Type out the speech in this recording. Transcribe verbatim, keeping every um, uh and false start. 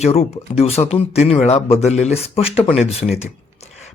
रूप दिवसातून तीन वेळा बदललेले स्पष्टपणे दिसून येते.